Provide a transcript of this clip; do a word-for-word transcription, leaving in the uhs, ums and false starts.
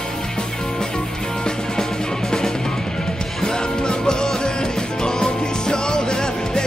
Black man border is on his shoulder.